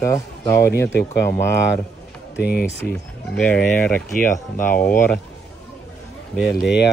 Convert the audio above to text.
Ó, da horinha tem o Camaro, tem esse Bel aqui, ó, da hora. Beleza.